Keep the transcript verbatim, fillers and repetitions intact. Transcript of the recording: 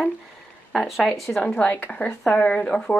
That's right, she's on to like her third or fourth.